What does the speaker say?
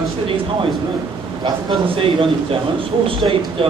시대적인 상황에서는 라스카사스의 이런 입장은 소수자 입장.